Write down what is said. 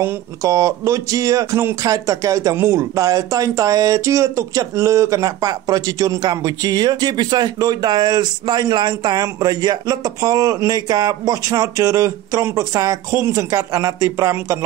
ងក៏ដូចជាក្នុងខេត្តតាកែវទាំងមូល ដែលតែងតែជឿទុកចិត្តលើគណៈបកប្រជាជនកម្ពុជា ជាពិសេសដោយដែលស្ដែងឡើងតាមរយៈលទ្ធផលនៃការបោះឆ្នោតជ្រើសរើសក្រុមប្រឹក្សាឃុំសង្កាត់អាណត្តិទី5កន្ល